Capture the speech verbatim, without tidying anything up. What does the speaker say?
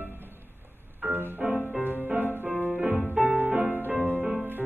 (no speech)